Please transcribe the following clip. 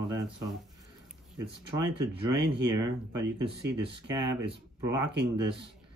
All that. So it's trying to drain here, but you can see the scab is blocking this.